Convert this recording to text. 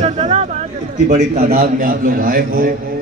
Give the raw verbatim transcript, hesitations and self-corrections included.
इतनी बड़ी तादाद में आप लोग आए हो।